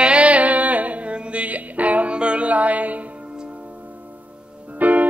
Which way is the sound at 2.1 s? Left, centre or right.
Right.